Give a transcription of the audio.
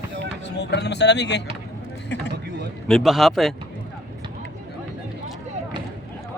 Sumobra naman sa lamig eh. May baha pa eh.